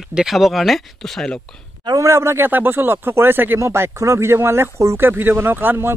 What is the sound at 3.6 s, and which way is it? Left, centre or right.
Speech, right.